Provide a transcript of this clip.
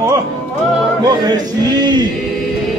Mo resi.